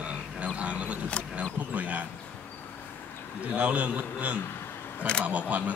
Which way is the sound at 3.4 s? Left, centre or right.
Right.